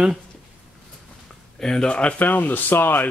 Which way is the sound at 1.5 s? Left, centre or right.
Centre.